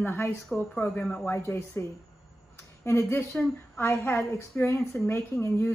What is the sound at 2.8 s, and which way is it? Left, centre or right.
A woman's voice, left.